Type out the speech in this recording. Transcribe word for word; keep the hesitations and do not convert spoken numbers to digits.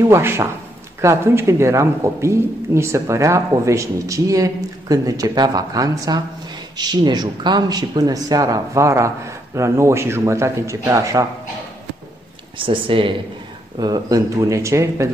Așa, că atunci când eram copii, ni se părea o veșnicie când începea vacanța și ne jucam și până seara, vara, la nouă și jumătate începea așa să se uh, întunece, pentru